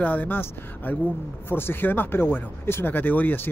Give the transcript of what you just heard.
De más, algún forcejeo de más, pero bueno, es una categoría.